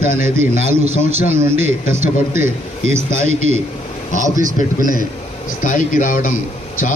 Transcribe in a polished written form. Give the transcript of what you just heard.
అనేది 4 సంవత్సరాల నుండి కష్టపడితే ఈ స్థాయికి ఆఫీస్ పెట్టుకునే స్థాయికి రావడం చాలా.